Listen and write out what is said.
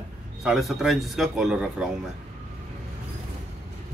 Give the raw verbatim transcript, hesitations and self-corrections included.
साढ़े सत्रह इंच इसका कॉलर रख रहा हूँ मैं।